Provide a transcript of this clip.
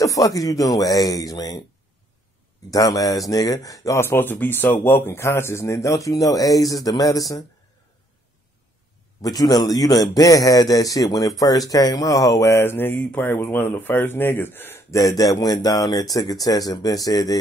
The fuck is you doing with AIDS, man? Dumbass nigga. Y'all supposed to be so woke and conscious, and then don't you know AIDS is the medicine? But you done been had that shit when it first came out, hoe ass nigga. You probably was one of the first niggas that went down there, took a test, and been said that.